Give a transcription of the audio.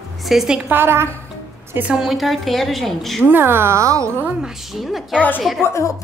Vocês têm que parar. Vocês são muito arteiros, gente. Não, imagina que arteira.